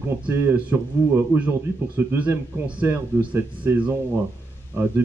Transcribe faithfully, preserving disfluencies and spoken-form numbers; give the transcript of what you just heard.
Compter sur vous aujourd'hui pour ce deuxième concert de cette saison.